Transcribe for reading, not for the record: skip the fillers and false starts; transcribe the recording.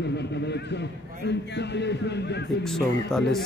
139।